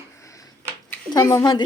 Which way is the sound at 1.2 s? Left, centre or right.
Left.